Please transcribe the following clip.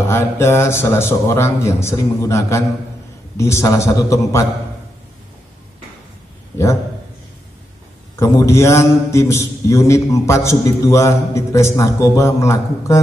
Ada salah seorang yang sering menggunakan di salah satu tempat, ya. Kemudian tim unit 4 Subdit 2 Ditres Narkoba melakukan